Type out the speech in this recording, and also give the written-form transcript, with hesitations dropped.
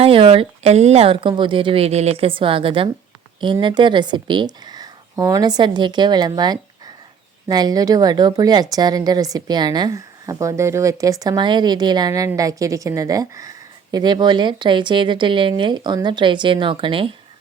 Hi all, എല്ലാവർക്കും പുതിയൊരു വീഡിയോയിലേക്ക് സ്വാഗതം. ഇന്നത്തെ റെസിപ്പി ഓണസദ്യയ്ക്ക് വിളമ്പാൻ നല്ലൊരു വടുവപ്പുളി അച്ചാറിന്റെ റെസിപ്പിയാണ്. അപ്പോൾ അതൊരു വ്യത്യസ്തമായ രീതിയിലാണ് ഉണ്ടാക്കിയിരിക്കുന്നത്. ഇതേപോലെ ട്രൈ ചെയ്തിട്ടില്ലെങ്കിൽ ഒന്ന് ട്രൈ ചെയ്ത് നോക്കണേ.